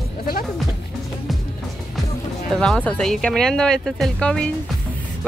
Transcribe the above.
Pues vamos a seguir caminando. Este es el COVID.